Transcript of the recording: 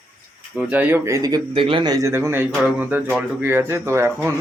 তো যাই হোক, এইদিকে দেখলেন, এই যে দেখুন এই ঘরের মধ্যে জল ঢুকে গেছে। তো এখন।